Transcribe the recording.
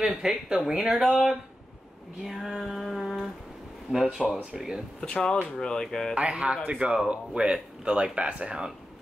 Even pick the wiener dog? Yeah. No, the Chihuahua's pretty good. The Chihuahua's really good. I have to go with the Basset Hound.